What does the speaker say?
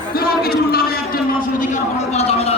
কোনো কিছুর নামে একজন মানুষের অধিকার হরণ করা যাবে না।